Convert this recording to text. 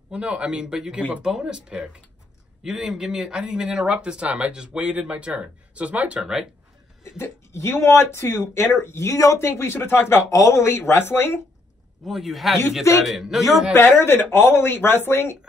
Well, no, I mean, but you gave a bonus pick. You didn't even give me, I didn't even interrupt this time. I just waited my turn. So it's my turn, right? You want to enter, you don't think we should have talked about All Elite Wrestling? Well, you had to get that in. No, you're better than All Elite Wrestling?